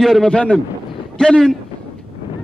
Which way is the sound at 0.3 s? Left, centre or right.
Left.